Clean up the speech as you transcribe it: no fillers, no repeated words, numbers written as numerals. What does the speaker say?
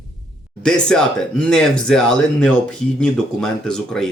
Десяте. Не взяли необхідні документи з України.